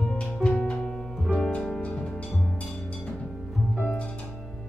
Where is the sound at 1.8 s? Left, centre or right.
Centre.